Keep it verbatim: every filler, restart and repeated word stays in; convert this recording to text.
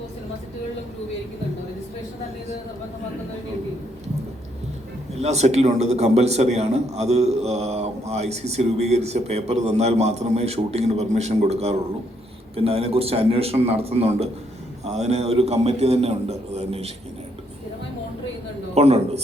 Cinema സെറ്റുകളിലും രൂപീകരിക്കുന്നുണ്ടോ? Registration തന്നെ ഇത് നിർബന്ധമാക്കുന്ന ഒരു രീതി? എല്ലാ സെറ്റിലും ഉണ്ട്. ഇത് കമ്പൽസറിയാണ്. അത് I C C രൂപീകരിച്ച പേപ്പർ തന്നാൽ മാത്രമേ ഷൂട്ടിങ്ങിന് പെർമിഷൻ കൊടുക്കാറുള്ളൂ. പിന്നെ അതിനെക്കുറിച്ച് അന്വേഷണം നടത്തുന്നുണ്ട്. അതിന് ഒരു കമ്മിറ്റി തന്നെ ഉണ്ട് അത് അന്വേഷിക്കാനായിട്ട്. സ്ഥിരമായി മോണിറ്റർ ചെയ്യുന്നുണ്ടോ? ഉണ്ട് ഉണ്ട്.